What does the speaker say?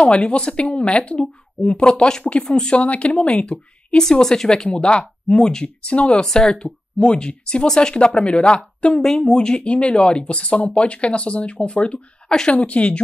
Não, ali você tem um método, um protótipo que funciona naquele momento. E se você tiver que mudar, mude. Se não deu certo, mude. Se você acha que dá para melhorar, também mude e melhore. Você só não pode cair na sua zona de conforto achando que de